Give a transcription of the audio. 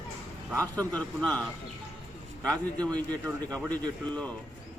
రాష్ట్రం తరపున ప్రాతినిధ్యం వహించేటువంటి కబడ్డీ జట్టుల్లో.